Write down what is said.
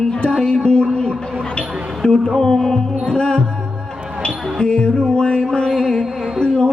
ใจบุญ ดุจองค์พระ ให้รวยไม่ลด